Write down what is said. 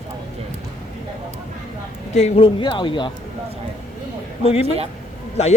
เกงคุณลุงนี่เอาอีกเหรอ มึงนี้มัน ไหล